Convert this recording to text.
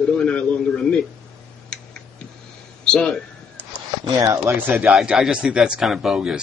That I no longer emit. So, yeah, like I said, I just think that's kind of bogus.